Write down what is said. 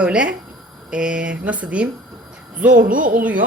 Böyle nasıl diyeyim, zorluğu oluyor.